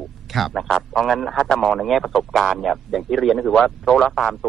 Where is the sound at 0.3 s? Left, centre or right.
Centre.